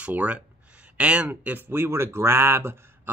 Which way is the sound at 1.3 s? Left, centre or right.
Right.